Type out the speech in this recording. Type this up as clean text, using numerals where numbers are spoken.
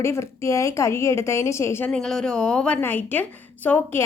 വൃത്തിയായി കഴുകിയെടുത്തതിന് ശേഷം നിങ്ങളൊരു over night soak.